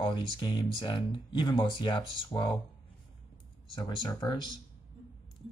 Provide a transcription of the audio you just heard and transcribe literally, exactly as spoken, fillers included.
All these games and even most of the apps as well. Subway Surfers.